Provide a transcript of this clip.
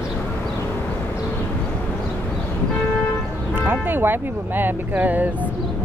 I think white people mad because